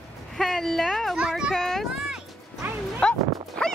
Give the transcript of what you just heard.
Hello, Marcus. Oh, how